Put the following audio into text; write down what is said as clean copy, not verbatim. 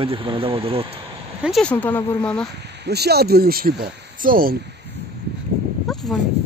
Będzie chyba nadawał do lotu. No gdzie są pana Bormana? No siadły już chyba. Co on? Zadzwoń.